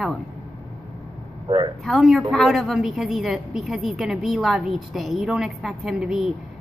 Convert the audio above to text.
Tell him. Right. Tell him you're proud of him because he's going to be love each day. You don't expect him to be.